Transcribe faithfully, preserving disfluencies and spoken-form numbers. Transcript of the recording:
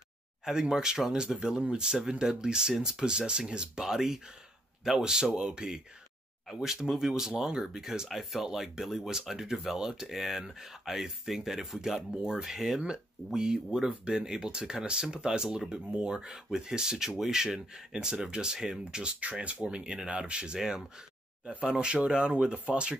Having Mark Strong as the villain with seven deadly sins possessing his body, that was so O P. I wish the movie was longer because I felt like Billy was underdeveloped, and I think that if we got more of him, we would have been able to kind of sympathize a little bit more with his situation instead of just him just transforming in and out of Shazam. That final showdown with the foster